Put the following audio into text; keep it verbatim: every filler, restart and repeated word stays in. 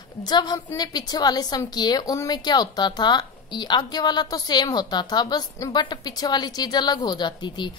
जब हमने पीछे वाले सम किए उनमें क्या होता था, आगे वाला तो सेम होता था बस, बट पीछे वाली चीज अलग हो जाती थी।